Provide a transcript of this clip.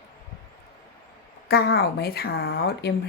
9 ไม้เท้า